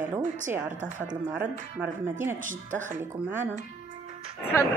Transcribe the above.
تيعرضها في هذا المعرض، معرض مدينة جدة. خليكم معنا.